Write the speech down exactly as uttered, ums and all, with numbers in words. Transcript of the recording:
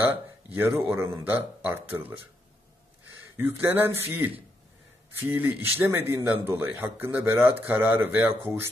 Yarı oranında arttırılır. Yüklenen fiil, fiili işlemediğinden dolayı hakkında beraat kararı veya kovuşturma